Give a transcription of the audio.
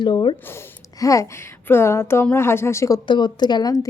ওর। হ্যাঁ, তো আমরা হাসাহাসি করতে করতে গেলাম।